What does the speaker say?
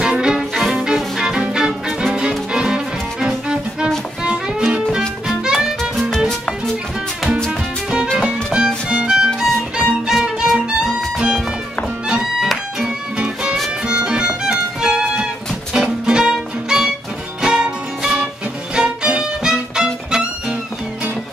(no speech)